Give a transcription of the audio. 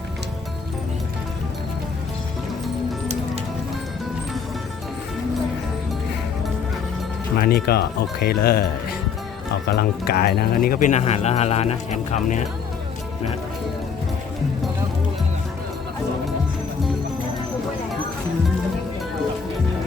มานี่ก็โอเคเลย ออกกำลังกายนะ อันนี้ก็เป็นอาหารละฮาลาลนะแฮนคำเนี้ย นะ